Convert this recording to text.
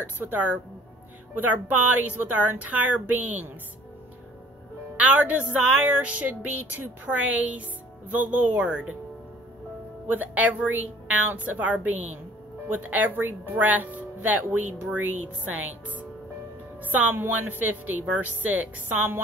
With our bodies, with our entire beings. Our desire should be to praise the Lord with every ounce of our being, with every breath that we breathe, saints. Psalm 150, verse 6. Psalm